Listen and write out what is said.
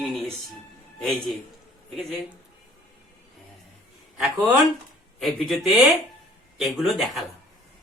নিয়ে এসেছি, এই যে, ঠিক আছে। এখন এই ভিডিওতে এগুলো দেখালাম।